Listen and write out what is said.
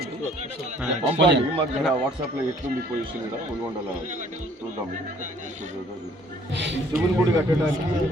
పంపండి మాకు జర వాట్సాప్లో ఎట్లుంది పొజిషన్ కూడా మునుగొండలో చూద్దాం. ఈ శివుని గుడి కట్టడానికి.